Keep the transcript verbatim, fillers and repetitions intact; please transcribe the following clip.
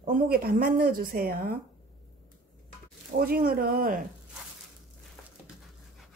어묵에 반만 넣어주세요. 오징어를.